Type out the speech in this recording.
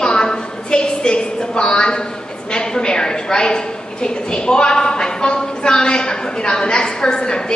On, the tape sticks, it's a bond, it's meant for marriage, right? You take the tape off, my funk is on it, I'm putting it on the next person, I'm